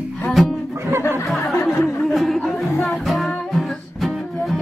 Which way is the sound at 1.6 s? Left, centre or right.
Left.